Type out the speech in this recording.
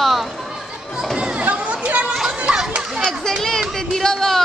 Excelente, tiró dos.